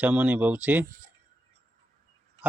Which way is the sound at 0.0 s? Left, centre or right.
Centre.